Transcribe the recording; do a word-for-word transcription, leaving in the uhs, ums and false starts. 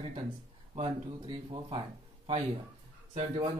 Returns one, two, three, four, five. Five here. seventy-one.